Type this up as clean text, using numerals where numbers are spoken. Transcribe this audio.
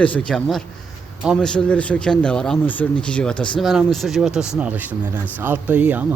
Söken var. Amortisörleri söken de var. Amortisörün iki civatasını. Ben amortisör civatasına alıştım nedense. Altta iyi ama.